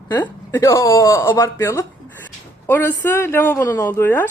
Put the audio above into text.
He? Yo, abartmayalım. Orası lavabonun olduğu yer.